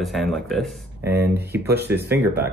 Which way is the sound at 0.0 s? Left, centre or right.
Centre.